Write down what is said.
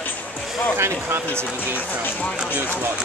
What kind of confidence have you gained from doing so well?